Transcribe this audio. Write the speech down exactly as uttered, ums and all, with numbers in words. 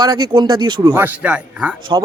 আগে কোনটা দিয়ে শুরু হয়? পাঁচটায়, হ্যাঁ। সবার।